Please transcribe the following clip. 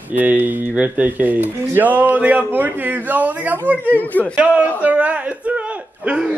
Yay, birthday cake. Yo, they got board games. Oh, they got board games. Yo, it's a rat. It's a rat.